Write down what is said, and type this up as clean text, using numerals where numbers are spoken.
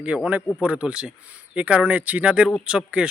অনেক উপরে তুলছে। এ কারণে চীনাদের উৎসবকে।